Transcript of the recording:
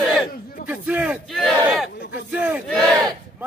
Kaset! Kaset!